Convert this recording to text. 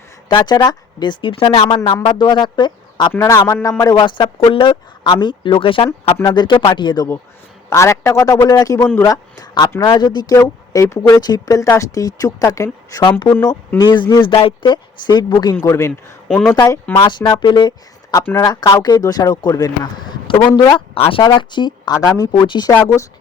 তাছাড়া ডেসক্রিপশানে আমার নাম্বার দেওয়া থাকবে, আপনারা আমার নাম্বারে হোয়াটসঅ্যাপ করলেও আমি লোকেশান আপনাদেরকে পাঠিয়ে দেবো। আর একটা কথা বলে রাখি বন্ধুরা, আপনারা যদি কেউ এই পুকুরে ছিপ ফেলতে আসতে ইচ্ছুক থাকেন, সম্পূর্ণ নিজ নিজ দায়িত্বে সিট বুকিং করবেন, অন্যথায় মাছ না পেলে আপনারা কাউকেই দোষারোপ করবেন না। তো বন্ধুরা, আশা রাখছি আগামী 25শে আগস্ট।